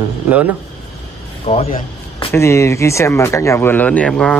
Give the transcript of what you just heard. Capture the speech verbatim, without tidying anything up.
Lớn không? Có chứ anh. Thế thì khi xem mà các nhà vườn lớn thì em có.